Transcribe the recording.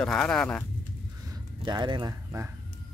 Thả ra nè, chạy đây nè nè.